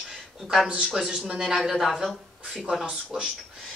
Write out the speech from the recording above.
colocarmos as coisas de maneira agradável, que fica ao nosso gosto.